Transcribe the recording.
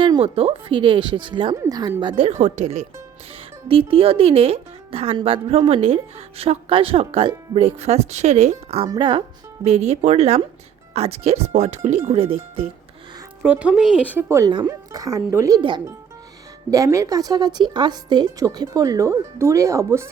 মতো ফিরে এসেছিলাম ধানবাদের হোটেলে। দ্বিতীয় দিনে ধানবাদ ভ্রমণের সকাল সকাল ব্রেকফাস্ট সেরে আমরা বেরিয়ে পড়লাম আজকের স্পটগুলি ঘুরে দেখতে। প্রথমেই এসে পড়লাম খান্ডোলি ড্যামে। ড্যামের কাছাকাছি আসতে চোখে পড়ল দূরে অবস্থিত।